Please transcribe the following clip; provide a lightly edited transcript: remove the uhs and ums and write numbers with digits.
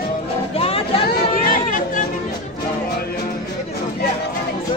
Ya, ya, ya, ya está.